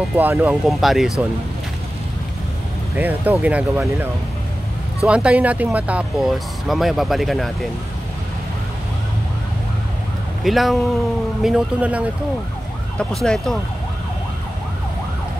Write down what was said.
Kung ano ang comparison. Ayan, ito ginagawa nila, oh. So antayin natin matapos, mamaya babalikan natin. Ilang minuto na lang ito. Tapos na ito.